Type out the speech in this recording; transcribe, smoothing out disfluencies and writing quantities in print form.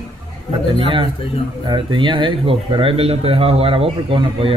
La tenías Xbox, pero él no te dejaba jugar a vos porque vos no podías.